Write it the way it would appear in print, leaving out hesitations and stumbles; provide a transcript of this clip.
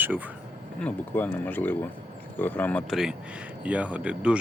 Ну, буквально, можливо, кілограма 3 ягоди. Дуже.